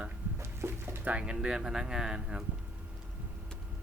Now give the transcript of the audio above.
จ่ายเงินเดือนพนักงานครับ